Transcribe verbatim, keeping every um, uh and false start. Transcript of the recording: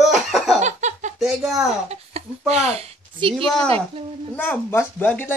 Dua, tiga, empat, lima, enam. Mas bangkit lagi.